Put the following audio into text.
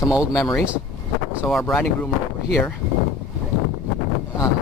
Some old memories. So our bride and groom are over here.